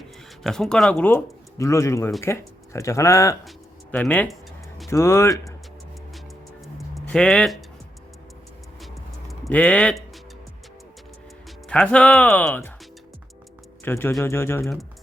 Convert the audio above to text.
자, 손가락으로 눌러주는 거예요. 이렇게 살짝 하나, 그 다음에 둘, 셋, 넷, 다섯.